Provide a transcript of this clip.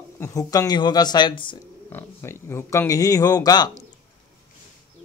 हुकंग ही होगा शायद से। हाँ भाई हुकंग ही होगा।